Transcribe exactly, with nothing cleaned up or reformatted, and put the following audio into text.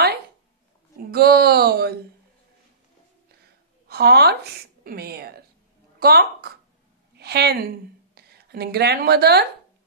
Girl, horse, mare, cock, hen आणि grandmother.